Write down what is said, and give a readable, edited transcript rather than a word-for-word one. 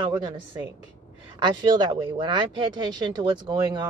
We're going to sink. I feel that way. When I pay attention to what's going on.